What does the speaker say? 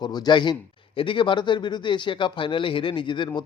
করব। জয় হিন্দ। এদিকে ভারতের বিরুদ্ধে এশিয়া কাপ ফাইনালে হেরে নিজেদের মতো।